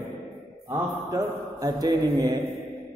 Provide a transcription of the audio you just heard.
After attaining a